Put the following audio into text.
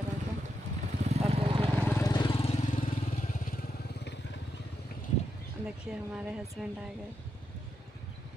और देखिए हमारे हस्बैंड आ गए।